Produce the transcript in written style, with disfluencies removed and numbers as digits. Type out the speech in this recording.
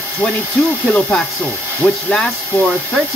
22 kilopaxel, which lasts for 13